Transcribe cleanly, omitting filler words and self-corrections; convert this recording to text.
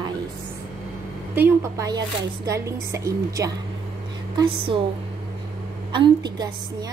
Guys, ito yung papaya guys, galing sa India. Kaso, ang tigas niya.